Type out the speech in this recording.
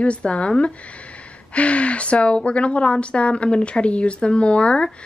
Use them. So we're gonna hold on to them. I'm gonna try to use them more.